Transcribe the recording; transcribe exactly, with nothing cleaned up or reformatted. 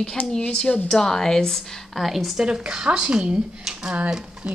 You can use your dies uh, instead of cutting, uh, you